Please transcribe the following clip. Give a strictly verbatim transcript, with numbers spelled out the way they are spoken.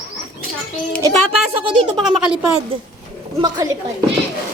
Sakit. Ipapasok ko dito baka makalipad. Makalipad.